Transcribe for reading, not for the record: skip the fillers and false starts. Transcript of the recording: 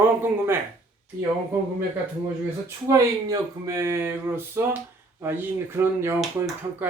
영업권 금액, 이 영업권 금액 같은 거 중에서 초과잉여 금액으로서 이 그런 영업권 평가.